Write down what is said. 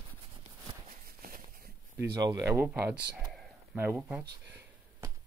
These are all the elbow pads, my elbow pads.